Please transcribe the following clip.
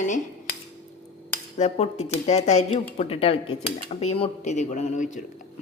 ഞാൻ ഇത് പൊട്ടിച്ചിട്ട് തരി ഉപ്പിട്ടിട്ട് ഇളക്കി വെച്ചിട്ടുണ്ട്. അപ്പോൾ ഈ മുട്ട ഇതിൽ കൂടെ അങ്ങനെ ഒഴിച്ചു കൊടുക്കുക.